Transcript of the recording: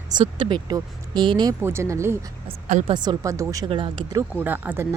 ಸುತ್ತಬಿಟ್ಟು ಏನೇ ಪೂಜೆನಲ್ಲಿ ಅಲ್ಪ ಸ್ವಲ್ಪ ದೋಷಗಳಾಗಿದ್ದರೂ ಕೂಡ ಅದನ್ನು.